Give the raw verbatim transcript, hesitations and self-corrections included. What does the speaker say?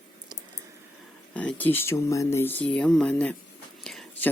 Ті, що в мене є, в мене.